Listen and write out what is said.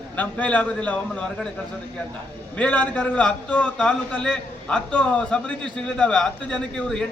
ನಮ್ಮ ಕೈಲಿ ಆಗೋದಿಲ್ಲ ಒಮ್ಮನ ಹೊರಗಡೆ ಕಳ್ಸೋದಕ್ಕೆ ಅಂತ. ಮೇಲಾಧಿಕಾರಿಗಳು 10 ತಾಲೂಕಲ್ಲಿ 10 ಸಬ್ ರಿಜಿಸ್ಟ್ರಿಗಳಿದ್ದಾವೆ. 10 ಜನಕ್ಕೆ ಇವರು.